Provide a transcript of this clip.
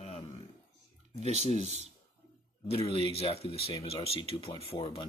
This is literally exactly the same as RC 2.4 Ubuntu.